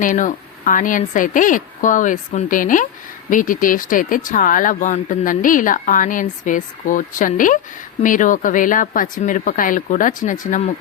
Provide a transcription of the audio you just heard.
నేను ఆనియన్స్ అయితే ఎక్కువ వేసుకుంటేనే వీటి టేస్ట్ అయితే చాలా బాగుంటుందండి. ఇలా ఆనియన్స్ వేసుకోవచ్చండి. మీరు ఒకవేళ పచ్చిమిరపకాయలు కూడా చిన్న చిన్న